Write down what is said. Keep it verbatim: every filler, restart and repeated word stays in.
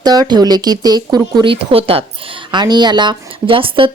ठेवले की ते कुरकुरीत होतात आणि याला जास्त.